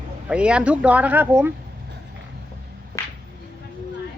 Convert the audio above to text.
เปลี่ยนทุกดอกนะครับผม